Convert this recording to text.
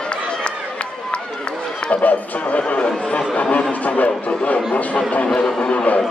About 250 meters to go to end this 1,500 meter run.